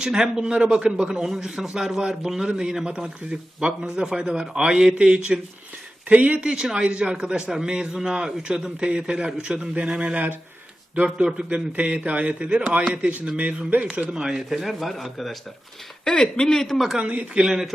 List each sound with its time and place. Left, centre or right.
0.0 s a man's voice: centre
6.1 s a man's voice: right
14.2 s speech: centre
17.0 s a man's voice: right
17.4 s a man's voice: centre